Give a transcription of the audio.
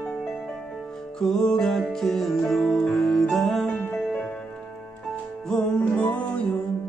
Кога ќе дојдам во мојот